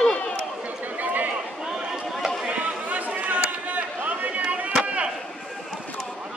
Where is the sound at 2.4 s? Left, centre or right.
Right.